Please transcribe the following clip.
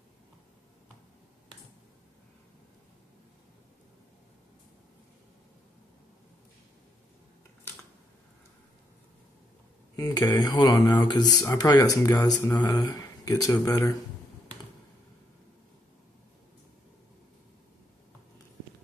Okay, hold on now, because I probably got some guys that know how to get to it better.